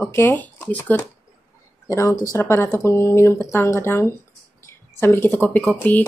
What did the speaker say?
Okey, biskut kadang untuk sarapan ataupun minum petang kadang sambil kita kopi-kopi.